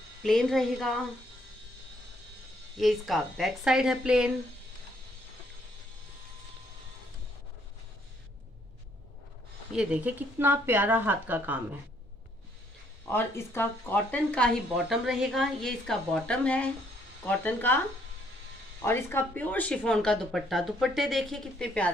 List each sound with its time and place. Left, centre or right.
0.2 s speech: centre
2.8 s speech: centre
9.7 s speech: centre
13.0 s speech: centre
18.8 s speech: centre